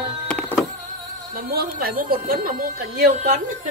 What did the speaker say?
Mà mua không phải mua một cuốn mà mua cả nhiều cuốn.